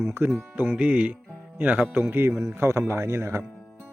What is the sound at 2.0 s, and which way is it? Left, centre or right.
Speech, right.